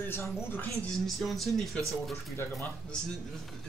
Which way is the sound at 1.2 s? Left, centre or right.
Centre.